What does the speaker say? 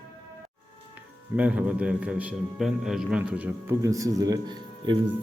Merhaba değerli kardeşlerim, ben Ercüment Hoca. Bugün sizlere evinizde